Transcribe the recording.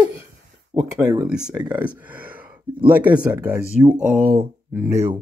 What can I really say, guys? Like I said, guys, you all knew.